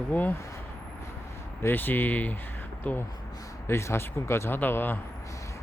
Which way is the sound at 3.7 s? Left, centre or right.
Left.